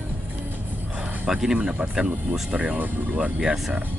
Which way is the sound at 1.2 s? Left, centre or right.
Centre.